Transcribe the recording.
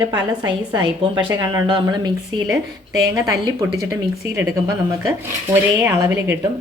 പല സൈസായി പോകും. പക്ഷേ കണ്ടുണ്ടോ, നമ്മൾ മിക്സിയിൽ തേങ്ങ തല്ലി പൊട്ടിച്ചിട്ട് മിക്സിയിലെടുക്കുമ്പോൾ നമുക്ക് ഒരേ അളവിൽ കിട്ടും.